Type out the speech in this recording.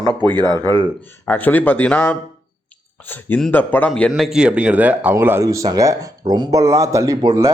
போகிறார்கள். ஆக்சுவலி பார்த்தீங்கன்னா இந்த படம் என்னைக்கு அப்படிங்கிறத அவங்களும் அறிவிச்சாங்க. ரொம்பலாம் தள்ளி போடல.